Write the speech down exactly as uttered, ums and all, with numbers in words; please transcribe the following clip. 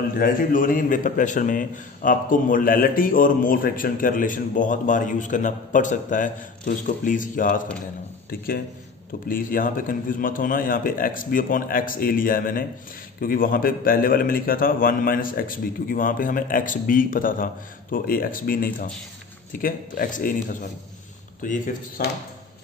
Relative lowering in vapour pressure में आपको molality और मोल फ्रैक्शन का रिलेशन बहुत बार यूज़ करना पड़ सकता है, तो इसको प्लीज़ याद कर लेना, ठीक है। तो प्लीज़ यहाँ पे कंफ्यूज मत होना। यहाँ पे X B upon X A लिया है मैंने, क्योंकि वहाँ पे पहले वाले में लिखा था one minus x B, क्योंकि वहाँ पे हमें एक्स बी पता था, तो ए एक्स बी नहीं था, ठीक है, तो एक्स ए नहीं था, सॉरी। तो ये फिफ्थ था।